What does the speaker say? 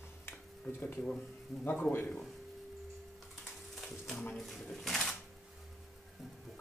Вроде как его, ну, накрою его. То есть там они были такие.